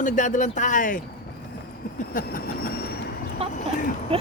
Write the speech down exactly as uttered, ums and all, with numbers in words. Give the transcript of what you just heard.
Nagdadalang tae.